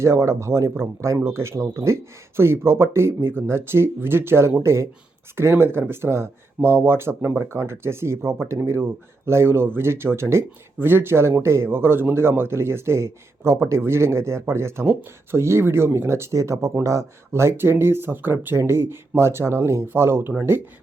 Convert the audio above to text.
Vijayawada Bhavanipuram prime లొకేషన్లో ఉంటుంది. So ఈ ప్రాపర్టీ మీకు నచ్చి విజిట్ చేయాలనుకుంటే స్క్రీన్ మీద కనిపిస్తున్న మా WhatsApp number contact చేసి ఈ ప్రాపర్టీని మీరు లైవ్లో విజిట్ చేయవచ్చండి. విజిట్ చేయాలనుకుంటే ఒకరోజు ముందుగా మాకు తెలియజేస్తే ప్రాపర్టీ విజిటింగ్ అయితే ఏర్పాటు చేస్తాము. సో ఈ వీడియో మీకు నచ్చితే తప్పకుండా లైక్ చేయండి, సబ్స్క్రైబ్ చేయండి, మా ఛానల్ని ఫాలో అవుతుండండి.